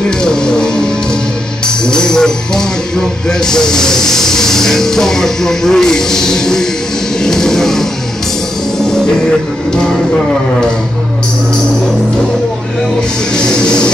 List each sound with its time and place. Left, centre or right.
0.2 s music: centre
1.9 s music: centre
13.3 s music: centre